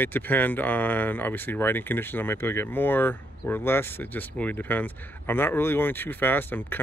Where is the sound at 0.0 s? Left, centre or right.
Centre.